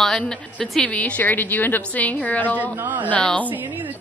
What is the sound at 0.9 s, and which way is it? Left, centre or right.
A woman's voice, left.